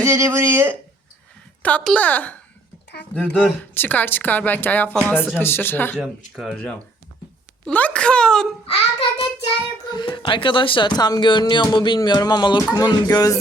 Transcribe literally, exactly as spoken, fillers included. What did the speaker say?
Güzeli buraya. Tatlı. Dur dur. Çıkar çıkar, belki ayağı falan Çıkaracağım sıkışır. Heh. çıkaracağım çıkaracağım. Lokum. Arkadaşlar. Arkadaşlar, tam görünüyor mu bilmiyorum ama Lokum'un göz